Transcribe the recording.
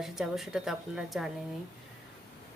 যাবো সেটা তো আপনারা জানেনই।